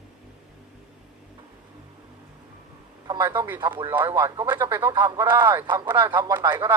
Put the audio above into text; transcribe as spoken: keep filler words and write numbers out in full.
ทำไมต้องมีทำบุญร้อยวัน ก็ไม่จำเป็นต้องทำก็ได้ทำก็ได้ทำวันไหนก็ได้